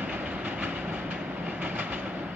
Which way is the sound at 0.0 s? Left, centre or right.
Right.